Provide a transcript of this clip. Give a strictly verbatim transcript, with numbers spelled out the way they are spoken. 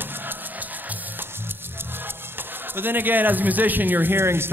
But then again, as a musician, your hearing